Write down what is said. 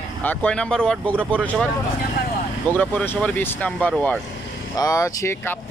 কয় number ward Bogura পৌরসভার? বগুড়া পৌরসভার 20 নাম্বার ওয়ার্ড। সে কাপ।